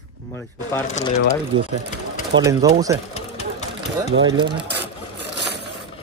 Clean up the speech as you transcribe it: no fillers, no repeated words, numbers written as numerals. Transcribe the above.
મળીશું. પાર્સલ એવું આવી ગયું છે, ખોલીને જોવું છે, જોઈ લો ને.